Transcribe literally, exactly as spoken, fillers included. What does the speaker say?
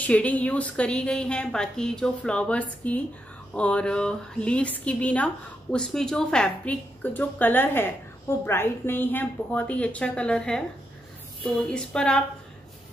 Shading use करी गई है। बाकी जो फ्लावर्स की और लीव्स की भी ना, उसमें जो फैब्रिक जो कलर है वो ब्राइट नहीं है, बहुत ही अच्छा कलर है। तो इस पर आप।